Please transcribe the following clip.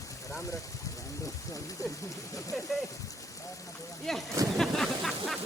Ram.